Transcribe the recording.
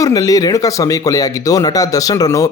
ಬೆಂಗಳೂರಿನಲ್ಲಿ ರೇಣುಕಾಸ್ವಾಮಿ ಕೊಲೆಯಾಗಿದ್ದು, ನಟ ದರ್ಶನ್ರನ್ನು.